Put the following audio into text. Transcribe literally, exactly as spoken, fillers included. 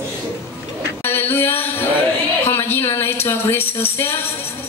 Haleluya. Kwa majina naitwa Grace Hosea.